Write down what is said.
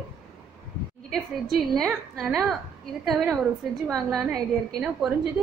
என்கிட்ட ஃப்ரிட்ஜு இல்லை, ஆனால் இதுக்காகவே நான் ஒரு ஃப்ரிட்ஜு வாங்கலான்னு ஐடியா இருக்குது. ஏன்னா குறைஞ்சது.